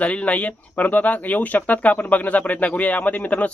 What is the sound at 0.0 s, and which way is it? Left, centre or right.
Speech, left.